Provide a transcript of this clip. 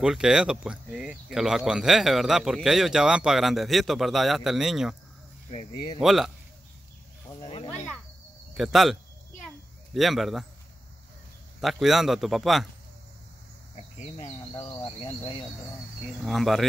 Inculque eso, pues. Sí, que los aconseje, ¿verdad? Porque ellos ya van para grandecitos, ¿verdad? Ya está el niño. Pedir. Hola. Hola, hola. ¿Qué tal? Bien. Bien, ¿verdad? ¿Estás cuidando a tu papá? Aquí me han andado barriendo ellos dos. Aquí. Han barrido.